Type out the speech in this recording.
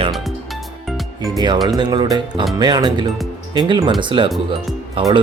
ഇനി അവൾ നിങ്ങളുടെ അമ്മയാണെങ്കിലോ? എങ്കിൽ മനസ്സിലാക്കുക, അവൾ.